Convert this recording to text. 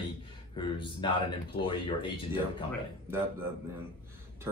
Who's not an employee or agent of the company. Right. That and.